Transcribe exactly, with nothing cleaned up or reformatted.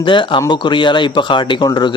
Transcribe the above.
இந்த அம்புக்குறியால் இப்போ காட்டி கொண்டிருக்கு.